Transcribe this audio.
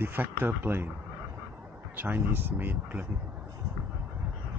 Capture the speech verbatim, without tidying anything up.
Defector plane, Chinese made plane.